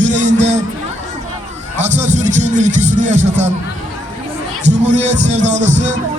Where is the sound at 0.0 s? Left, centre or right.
Centre.